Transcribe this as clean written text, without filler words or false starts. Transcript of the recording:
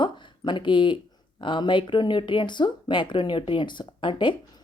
మనకి micro nutrients, macro nutrients అంటే.